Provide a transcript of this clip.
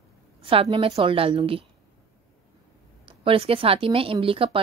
साथ में मैं सॉल्ट डाल दूँगी और इसके साथ ही मैं इमली का।